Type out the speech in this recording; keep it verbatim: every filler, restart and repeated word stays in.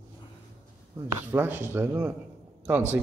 It just flashes there, doesn't it? Can't see.